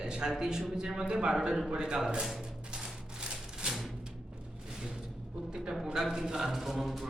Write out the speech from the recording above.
350 পিসের মধ্যে 12টার উপরে কালার আছে। প্রত্যেকটা প্রোডাক্ট কিন্তু আনকমন।